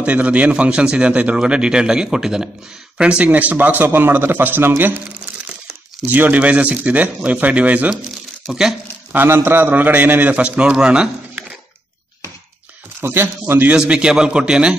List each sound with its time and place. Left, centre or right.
0.0 s a man's voice: right
6.0 s speech: right
9.1 s a man's voice: right
9.8 s speech: right
10.3 s a man's voice: right
13.0 s a man's voice: right
13.7 s a man's voice: centre